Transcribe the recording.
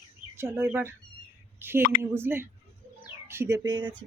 চলো এবার খেয়ে নি, বুঝলে, খিদে পেয়ে গেছে।